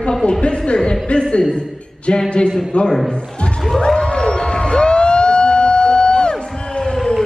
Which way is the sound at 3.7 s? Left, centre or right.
Centre.